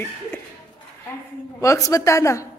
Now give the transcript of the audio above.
Box बताना।